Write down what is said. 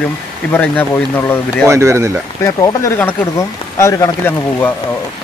ഇവരെ ഇന്ന പോയി എന്നുള്ളത് പോയിന്റ് വരുന്നില്ല. പിന്നെ ടോട്ടൽ ഒരു കണക്കെടുക്കും, ആ ഒരു കണക്കിൽ അങ്ങ് പോവുക.